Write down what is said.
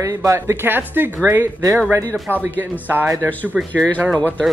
But the cats did great. They're ready to probably get inside. They're super curious. I don't know what they're